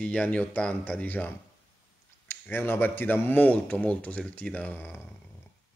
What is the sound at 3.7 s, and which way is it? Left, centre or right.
Speech, left.